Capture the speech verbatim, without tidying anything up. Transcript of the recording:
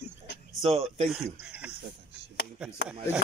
So thank you. Thank you so much.